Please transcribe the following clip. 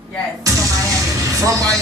Yes, from Miami. From Miami.